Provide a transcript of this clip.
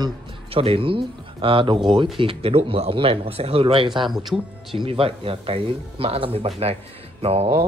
Cho đến đầu gối thì cái độ mở ống này nó sẽ hơi loe ra một chút. Chính vì vậy cái mã là 17 này nó.